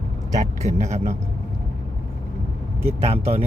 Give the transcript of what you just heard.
จัดขึ้นนะครับเนาะ ติดตามต่อเนื่อง